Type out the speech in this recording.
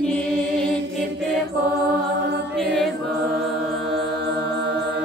Ni tipeko pevo.